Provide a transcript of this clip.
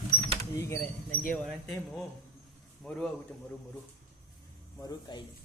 ಹೀಗೇನೆ ನನಗೆ ಒಂದೊಂದು ಟೈಮು ಮರು ಆಗುತ್ತೆ, ಮರು ಮರು ಮರು ಕಾಯಿಲೆ.